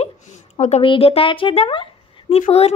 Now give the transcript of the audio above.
ఒక వీడియో తయారు చేద్దామా? నీ 4.